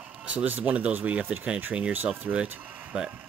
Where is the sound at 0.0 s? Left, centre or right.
Centre.